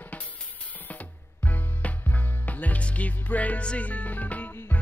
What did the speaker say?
Let's give praises.